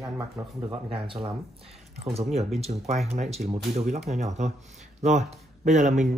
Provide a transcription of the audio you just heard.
Ăn mặc nó không được gọn gàng cho lắm, không giống như ở bên trường quay. Hôm nay chỉ là một video vlog nhỏ nhỏ thôi. Rồi, bây giờ là mình.